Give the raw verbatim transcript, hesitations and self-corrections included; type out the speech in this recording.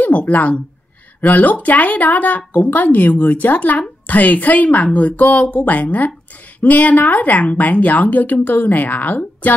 Một lần. Rồi lúc cháy đó đó cũng có nhiều người chết lắm. Thì khi mà người cô của bạn á nghe nói rằng bạn dọn vô chung cư này ở, cho.